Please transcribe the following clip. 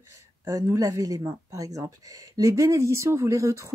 nous laver les mains, par exemple. Les bénédictions, vous les retrouvez.